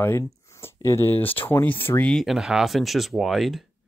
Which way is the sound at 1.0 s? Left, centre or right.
Left.